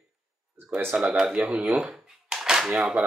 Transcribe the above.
इसको ऐसा लगा दिया हूँ यूँ। यहाँ पर।